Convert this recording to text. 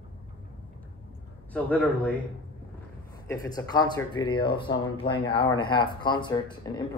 So literally, if it's a concert video of someone playing an hour and a half concert and